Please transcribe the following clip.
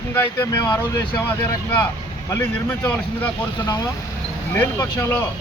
రకంగా అయితే మేము ఆ రోజు వేసాము, అదే రకంగా మళ్ళీ నిర్మించవలసిందిగా కోరుతున్నాము. లేని పక్షంలో.